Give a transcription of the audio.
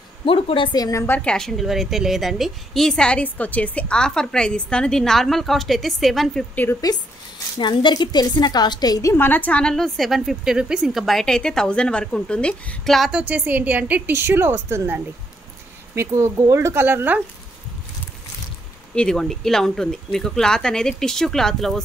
మూడు కూడా same number, cash on delivery అయితే లేదండి. ఈ శారీస్కి వచ్చేసి ఆఫర్ ప్రైస్ ఇస్తాను. దీని నార్మల్ కాస్ట్ అయితే 750 రూపీస్, మీ అందరికీ తెలిసిన కాస్టే ఇది. మన ఛానల్లో 750 రూపీస్, ఇంకా బయట అయితే 1000 వరకు ఉంటుంది. క్లాత్ వచ్చేసి ఏంటి అంటే టిష్యూలో వస్తుందండి. మీకు గోల్డ్ కలర్లో ఇదిగోండి ఇలా ఉంటుంది. మీకు క్లాత్ అనేది టిష్యూ క్లాత్లో.